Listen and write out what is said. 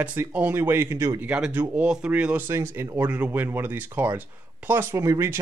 That's the only way you can do it. You got to do all three of those things in order to win one of these cards. Plus, when we reach